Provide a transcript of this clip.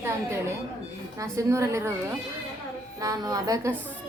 ಅಂತೇಳಿ ನಾನು ಸಿನ್ನೂರಲ್ಲಿರೋದು. ನಾನು ಅಬ್ಯಾಕಸ್.